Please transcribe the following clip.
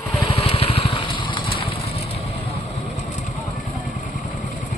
(no speech)